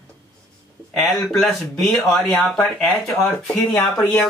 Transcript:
L plus B और यहाँ पर H, और फिर यहाँ पर ये हो